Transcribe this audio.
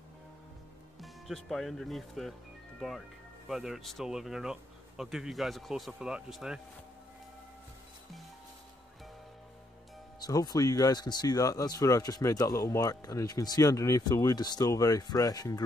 Just by underneath the bark, whether it's still living or not. I'll give you guys a close-up of that just now. So hopefully you guys can see that. That's where I've just made that little mark, and as you can see underneath, the wood is still very fresh and green.